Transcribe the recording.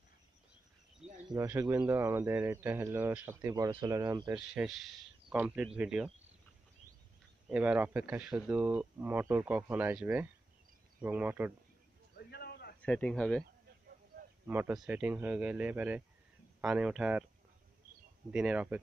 দর্শকবৃন্দ, আমাদের এটা হলো সবথেকে বড় সোলার পাম্পের শেষ কমপ্লিট ভিডিও। এবার অপেক্ষা শুধু মোটর কখন আসবে এবং মোটর সেটিং হবে। মোটর সেটিং হয়ে গেলে এবারে পানি ওঠার দিনের অপেক্ষা।